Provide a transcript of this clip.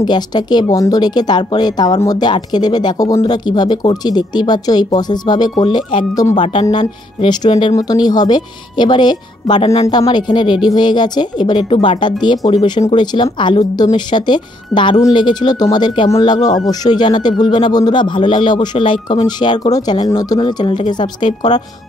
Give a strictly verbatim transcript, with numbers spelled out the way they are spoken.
গ্যাসটাকে বন্ধ রেখে তারপরে তাওয়ার মধ্যে আটকে দেবে। দেখো বন্ধুরা কিভাবে করছি, দেখতেই পাচ্ছ। এই প্রসেসভাবে করলে একদম বাটার নান রেস্টুরেন্টের মতনই হবে। এবারে বাটার নানটা আমার এখানে রেডি হয়ে গেছে। এবার একটু বাটার দিয়ে পরিবেশন করেছিলাম আলুর দমের সাথে, দারুণ লেগেছিলো। তোমাদের কেমন লাগলো অবশ্যই জানাতে ভুলবে না বন্ধুরা। ভালো লাগলে অবশ্যই like, comment, share করো। চ্যানেল নতুন হলে চ্যানেলটাকে সাবস্ক্রাইব করার।